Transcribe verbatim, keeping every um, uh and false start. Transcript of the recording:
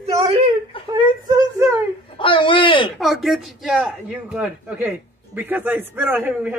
Started. I'm so sorry. I win! I'll get you. Yeah, you good. Okay, because I spit on him and we have.